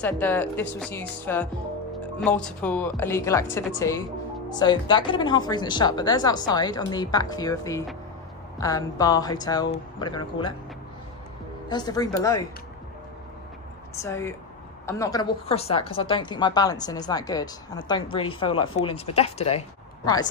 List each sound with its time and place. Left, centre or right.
0.0 s a woman's voice: centre
11.7 s a woman's voice: centre
14.0 s a woman's voice: centre